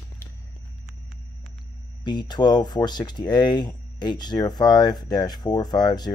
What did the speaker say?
B12460A H05-450.